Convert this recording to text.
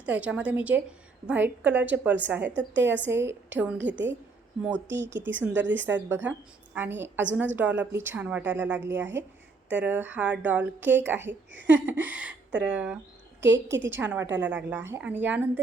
त्याच्यामध्ये मी जे व्हाईट कलरचे पर्ल्स आहेत तर ते असे ठेवून घेते. मोती किती सुंदर दिसत आहेत बघा आणि अजूनच डॉल आपली छान वाटायला लागली आहे. तर हा डॉल केक आहे. तर केक किती छान वाटायला लागला आहे. आणि यानंतर.